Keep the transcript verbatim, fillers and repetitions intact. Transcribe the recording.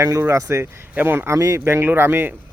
ব্যাঙ্গালোর আছে। এমন আমি ব্যাঙ্গালোর আমি।